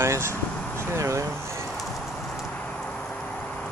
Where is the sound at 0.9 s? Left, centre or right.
Right.